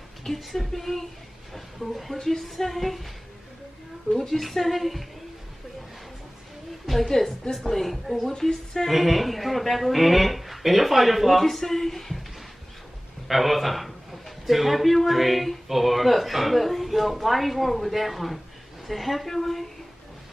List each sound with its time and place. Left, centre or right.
0.4 s speech: centre
4.1 s speech: centre
7.1 s speech: centre
8.3 s a woman's voice: centre
8.8 s speech: centre
11.4 s speech: centre
13.3 s speech: centre